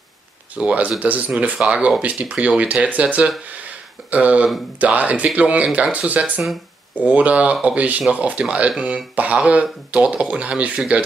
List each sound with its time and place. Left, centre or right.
0.7 s speech: right